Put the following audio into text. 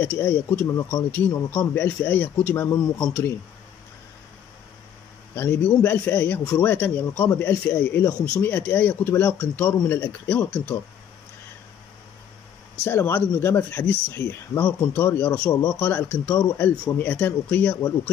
آية كتب من القانتين، ومن قام ب1000 آية كتب من المقنطرين. يعني بيقوم ب1000 آية، وفي رواية تانية من قام ب1000 آية إلى 500 آية كتب له قنطار من الأجر. إيه هو القنطار؟ سأل معاذ بن جبل في الحديث الصحيح: ما هو القنطار يا رسول الله؟ قال: القنطار 1200 أوقية، والأوقية.